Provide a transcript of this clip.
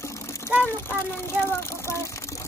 Kamu kaman jawa ko.